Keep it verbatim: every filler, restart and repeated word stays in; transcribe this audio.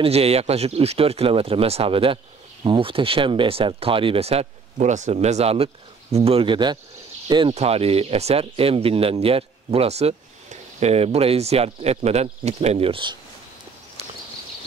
Yenice'ye yaklaşık üç dört kilometre mesafede muhteşem bir eser, tarihi bir eser. Burası mezarlık. Bu bölgede en tarihi eser, en bilinen yer burası. Ee, burayı ziyaret etmeden gitmeyin diyoruz.